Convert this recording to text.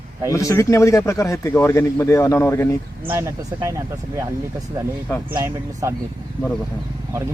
काही म्हणजे विकण्यामध्ये काय प्रकार आहेत का, ऑर्गॅनिकमध्ये, नॉन ऑर्गॅनिक? नाही नाही, तसं काही नाही. आता सगळे हल्ली कसं झाले, क्लायमेटने साथ देत नाही. बरोबर.